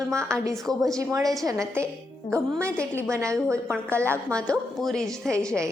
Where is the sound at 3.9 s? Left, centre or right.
Right.